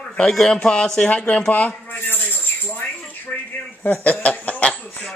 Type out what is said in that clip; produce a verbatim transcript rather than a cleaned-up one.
Hi, Grandpa. Say hi, Grandpa. Right now they are trying to trade him.